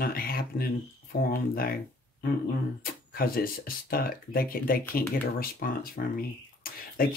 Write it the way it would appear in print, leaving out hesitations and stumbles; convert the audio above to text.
Not happening for them, though. Because it's stuck. They can't get a response from you. They